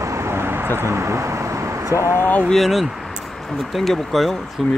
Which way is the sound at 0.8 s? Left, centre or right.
Right.